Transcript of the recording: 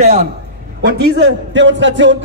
Und diese Demonstration